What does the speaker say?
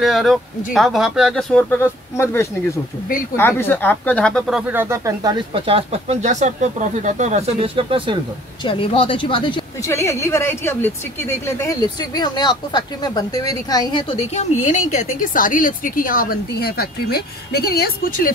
ले आ रहे हो, आप वहाँ पे आके 100 रुपए का मत बेचने की सोचो। बिल्कुल। आप इसे आपका जहाँ पे प्रॉफिट आता है 45, 50, 55 जैसा आपका प्रॉफिट आता है वैसे बेच के अपना सेल करो। चलिए बहुत अच्छी बात है। तो चलिए अगली वैरायटी अब लिपस्टिक की देख लेते हैं। लिपस्टिक भी हमने आपको फैक्ट्री में बनते हुए दिखाई है। तो देखिए हम ये नहीं कहते कि सारी लिपस्टिक ही यहाँ बनती है फैक्ट्री में, लेकिन यस कुछ।